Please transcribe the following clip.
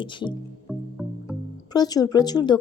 দেখি। প্রচুর প্রচুর।